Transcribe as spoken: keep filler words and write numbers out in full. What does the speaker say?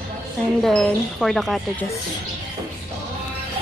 And then, for the cottages.